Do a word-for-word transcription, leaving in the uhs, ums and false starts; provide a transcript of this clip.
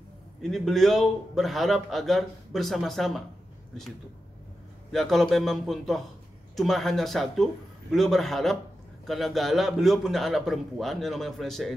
Ini beliau berharap agar bersama-sama di situ. Ya kalau memang pun toh cuma hanya satu, beliau berharap karena Gala, beliau punya anak perempuan yang namanya Florencia.